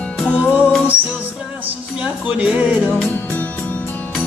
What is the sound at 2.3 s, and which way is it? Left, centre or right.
Music, right.